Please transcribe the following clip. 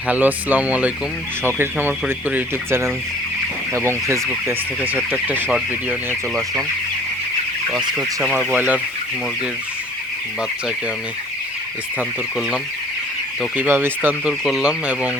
Hello, আসসালামু আলাইকুম। শখের খামার ফরিদপুর ইউটিউব চ্যানেল এবং ফেসবুক পেজ থেকে ছোট্ট একটা শর্ট ভিডিও নিয়ে চলে আসলাম। তো আজকে হচ্ছে আমার ব্রয়লার মুরগির বাচ্চাকে আমি স্থানান্তর করলাম। তো কীভাবে স্থানান্তর করলাম এবং